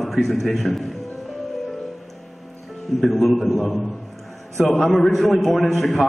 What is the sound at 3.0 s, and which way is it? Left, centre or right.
Speech, centre.